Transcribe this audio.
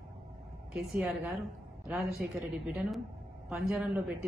కేసీఆర్ గారు రాజశేఖర రెడ్డి బిడ్డను పంజరంలో పెట్టి.